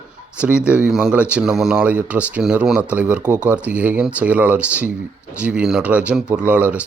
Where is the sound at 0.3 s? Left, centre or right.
Centre.